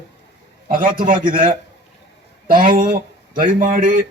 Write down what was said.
ಆಘಾತವಾಗಿದೆ. ತಾವು ದಯಮಾಡಿ.